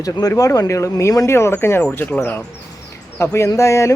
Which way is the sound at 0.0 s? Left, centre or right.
Left.